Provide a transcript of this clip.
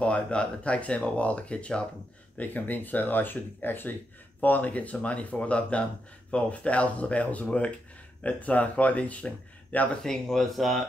But it takes them a while to catch up and be convinced that I should actually finally get some money for what I've done for thousands of hours of work. It's quite interesting. The other thing was